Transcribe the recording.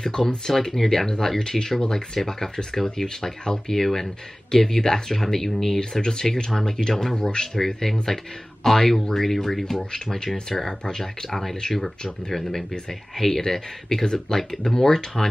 If it comes to like near the end of that, your teacher will like stay back after school with you to like help you and give you the extra time that you need. So just take your time. Like, you don't want to rush through things. Like, I really, really rushed my junior cert art project and I literally ripped it up and threw it in the bin because I hated it, because like the more time